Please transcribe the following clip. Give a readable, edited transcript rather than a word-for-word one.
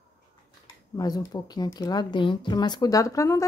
Mais um pouquinho aqui lá dentro, mas cuidado pra não